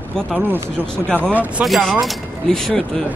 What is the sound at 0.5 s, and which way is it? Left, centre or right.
Speech, right.